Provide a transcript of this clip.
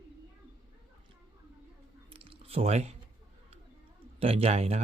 สวย แต่ใหญ่นะ